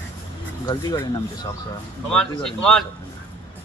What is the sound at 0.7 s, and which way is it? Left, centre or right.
Speech, centre.